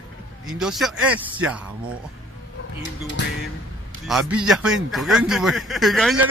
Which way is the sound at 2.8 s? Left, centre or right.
Left.